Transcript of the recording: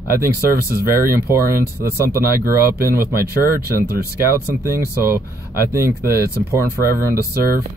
I think service is very important. That's something I grew up in with my church and through scouts and things. So I think that it's important for everyone to serve.